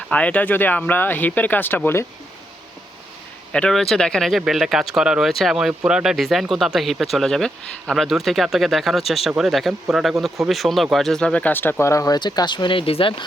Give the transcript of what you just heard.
আর এটা যদি আমরা হিপের কাজটা বলি, এটা রয়েছে দেখেন এই যে বেল্টে কাজ করা রয়েছে এবং এই পুরাটা ডিজাইন কিন্তু আপনার হিপে চলে যাবে। আমরা দূর থেকে আপনাকে দেখানোর চেষ্টা করি, দেখেন পুরোটা কিন্তু খুবই সুন্দর গর্জিয়াসভাবে কাজটা করা হয়েছে, কাশ্মীরি ডিজাইন।